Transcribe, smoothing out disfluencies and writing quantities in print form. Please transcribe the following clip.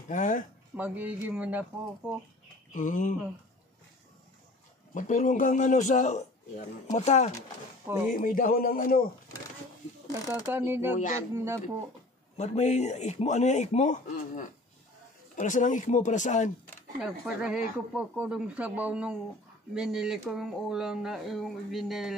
Ha? Magiging mo na po ako. Mm. Ba't meron kang ano sa mata? May dahon ng ano. Nakakanidagdag na po. Ba't may ikmo? Ano yung ikmo? Para saan ang ikmo? Para saan? Nagparahi ko po ako ng sabaw nung binili ko yung ulam na yung binili.